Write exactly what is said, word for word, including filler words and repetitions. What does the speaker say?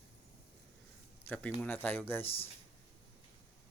Kape muna tayo, guys.